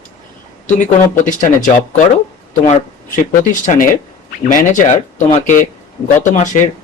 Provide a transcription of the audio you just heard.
তুমি কোনো প্রতিষ্ঠানে জব করো, তোমার সেই প্রতিষ্ঠানের ম্যানেজার তোমাকে গত মাসের